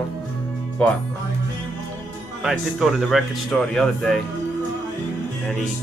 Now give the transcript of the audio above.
But I did go to the record store the other day, and he